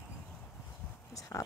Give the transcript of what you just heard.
It's hard.